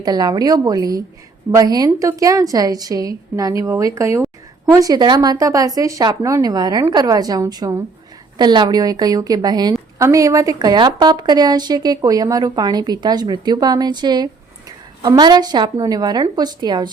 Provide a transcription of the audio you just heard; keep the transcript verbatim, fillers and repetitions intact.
તલાવડીઓ બોલી, બહેન, તું ક્યાં જાય છે? નાની વહુએ કહ્યું, હું શીતળા માતા પાસે શાપનો નિવારણ કરવા જાઉં છું. તલાવડીઓએ કહ્યું કે બહેન, અમે એવા તે કયા પાપ કર્યા હશે કે કોઈ અમારું પાણી પીતા જ મૃત્યુ પામે છે? અમારા શાપનું નિવારણ પૂછતી આવજે.